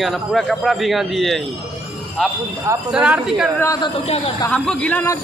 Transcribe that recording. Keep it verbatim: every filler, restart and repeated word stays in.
पूरा कपड़ा भिगा दिए हैं आप। आप शरारती कर रहा था तो क्या करता, हमको गीला ना।